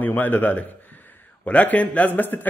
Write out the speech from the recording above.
وما إلى ذلك. ولكن لازم بس تتأكد.